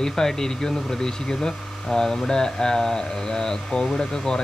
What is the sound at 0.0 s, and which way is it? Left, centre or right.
Speech, centre.